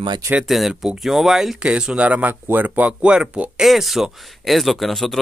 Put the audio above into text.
Machete en el PUBG Mobile, que es un arma cuerpo a cuerpo. Eso es lo que nosotros